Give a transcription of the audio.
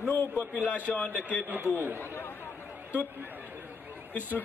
Nous, population de Kédougou, toute.